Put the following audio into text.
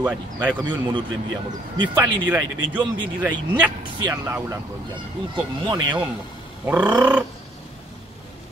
Waɗi. Ɓay ko mi woni mo noddude mi wi'a mo ɗum. Mi falindiray ɓe, ɓe jombindiray net si Allahu lanɗo on jaɓi. Ɗum ko mone on no.